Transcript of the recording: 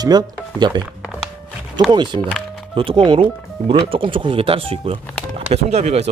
보시면 여기 앞에 뚜껑이 있습니다. 이 뚜껑으로 물을 조금 조금씩 따를 수 있고요. 앞에 손잡이가 있어서.